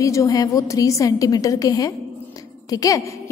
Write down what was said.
जो हैं वो 3 सेंटीमीटर के हैं, ठीक है।